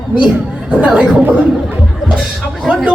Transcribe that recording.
มีอะไรของมึง คนดู